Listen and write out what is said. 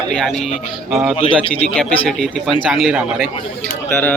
आणि दुधाची जी कॅपॅसिटी ती पण चांगली राहणार आहे. तर.